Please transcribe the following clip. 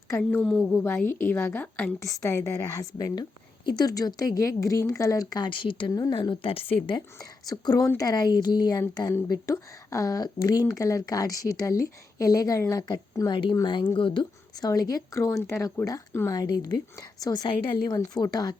ಕಣ್ಣು, ಮೂಗು, ಬಾಯಿ ಇವಾಗ ಅಂಟಿಸ್ತಾ ಇದ್ದಾರೆ ಹಸ್ಬೆಂಡು. ಇದ್ರ ಜೊತೆಗೆ green colour card ಶೀಟನ್ನು ನಾನು ತರಿಸಿದ್ದೆ. ಸೊ ಕ್ರೋನ್ ಥರ ಇರಲಿ ಅಂತ ಅಂದ್ಬಿಟ್ಟು green colour card ಶೀಟಲ್ಲಿ ಎಲೆಗಳನ್ನ ಕಟ್ ಮಾಡಿ ಮ್ಯಾಂಗೋದು, ಸೊ ಅವಳಿಗೆ ಕ್ರೋನ್ ಥರ ಕೂಡ ಮಾಡಿದ್ವಿ. ಸೊ ಸೈಡಲ್ಲಿ ಒಂದು ಫೋಟೋ ಹಾಕಿ.